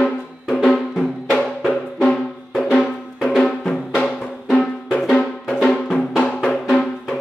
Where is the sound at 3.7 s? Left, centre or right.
Centre.